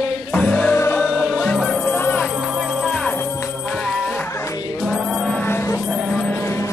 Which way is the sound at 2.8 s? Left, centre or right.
Centre.